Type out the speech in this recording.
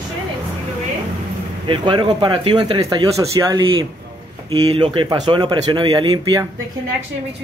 El cuadro comparativo entre el estallido social y lo que pasó en la Operación Navidad Limpia.